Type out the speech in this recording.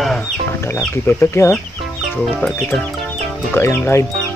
Ada lagi bebek ya. Coba kita buka yang lain.